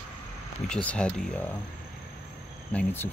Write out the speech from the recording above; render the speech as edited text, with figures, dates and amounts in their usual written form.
We just had the 92.